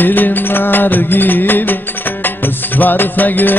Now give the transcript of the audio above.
Nar gibi Isparta.